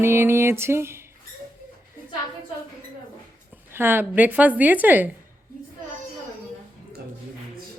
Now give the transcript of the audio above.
নিয়ে নিয়েছি। হ্যাঁ, ব্রেকফাস্ট দিয়েছে।